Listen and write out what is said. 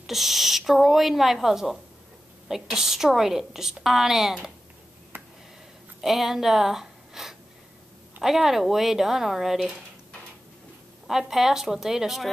Destroyed my puzzle. Like, destroyed it. Just on end. And, I got it way done already. I passed what they destroyed.